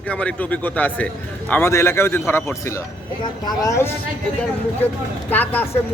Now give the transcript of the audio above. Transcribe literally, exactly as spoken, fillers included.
আমার একটু অভিজ্ঞতা আছে, আমাদের এলাকায় ওই দিন ধরা পড়ছিল। এটা তারাইশ, এটার মুখে দাঁত আছে।